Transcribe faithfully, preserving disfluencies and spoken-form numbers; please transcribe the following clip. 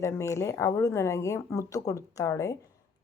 ಮೇಲೆ ಅವಳು ನನಗೆ ಮುತ್ತು ಕೊಡುತ್ತಾಳೆ.